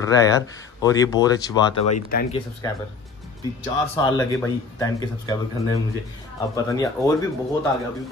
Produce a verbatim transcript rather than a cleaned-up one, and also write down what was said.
रहा है यार, और ये बहुत अच्छी बात है भाई। टेन के सब्सक्राइबर, चार साल लगे भाई टेन के सब्सक्राइबर करने में मुझे। अब पता नहीं और भी बहुत आ गया अभी।